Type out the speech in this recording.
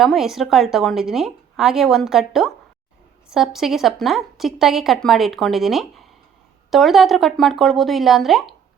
ಹೆಸ್ರು ಕಾಳು ತೊಗೊಂಡಿದ್ದೀನಿ. ಹಾಗೆ ಒಂದು ಕಟ್ಟು ಸಬ್ಸಿಗೆ ಸೊಪ್ಪನ್ನ ಚಿಕ್ಕದಾಗಿ ಕಟ್ ಮಾಡಿ ಇಟ್ಕೊಂಡಿದ್ದೀನಿ. ತೊಳೆದಾದರೂ ಕಟ್ ಮಾಡ್ಕೊಳ್ಬೋದು, ಇಲ್ಲಾಂದರೆ.